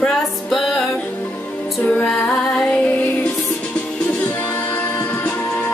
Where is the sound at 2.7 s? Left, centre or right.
Left.